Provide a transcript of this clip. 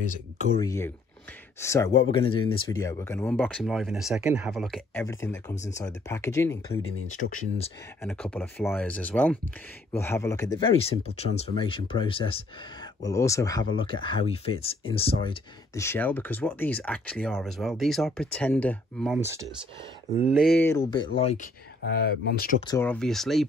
Is Guryu. So what we're going to do in this video, we're going to unbox him live in a second, have a look at everything that comes inside the packaging, including the instructions and a couple of flyers as well. We'll have a look at the very simple transformation process. We'll also have a look at how he fits inside the shell, because what these actually are as well, these are Pretender monsters. Little bit like Monstructor, obviously.